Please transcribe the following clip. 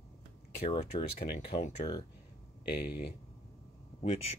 Characters can encounter a witch.